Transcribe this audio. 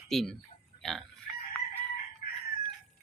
Yan.